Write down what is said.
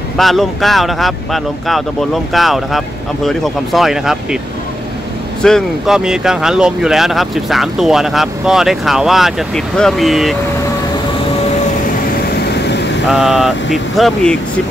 บ้านร่มเกล้านะครับ บ้านร่มเกล้าตำบลร่มเกล้านะครับอำเภอนิคมคำสร้อยนะครับ ติด ซึ่งก็มีกังหันลมอยู่แล้วนะครับ 13 ตัวนะครับ ก็ได้ข่าวว่าจะติดเพิ่มอีก